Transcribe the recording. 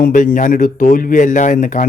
മുമ്പിൽ ഞാനൊരു തോൽവിയല്ല എന്ന്.